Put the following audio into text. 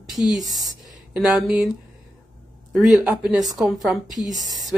Peace. You know what I mean? Real happiness come from peace.